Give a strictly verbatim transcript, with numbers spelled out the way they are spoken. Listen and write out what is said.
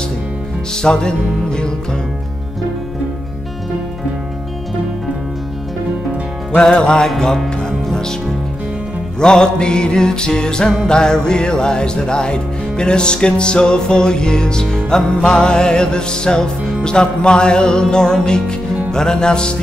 Sodden wheel clamp. Well, I got clamped last week, brought me to tears, and I realized that I'd been a schizo for years. And my other self was not mild nor meek, but a nasty.